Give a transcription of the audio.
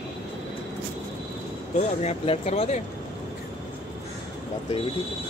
तो अब यहाँ फ्लैट करवा दे। बात तो ये भी ठीक है।